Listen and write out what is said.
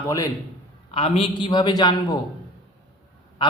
বলেন, আমি কিভাবে জানব?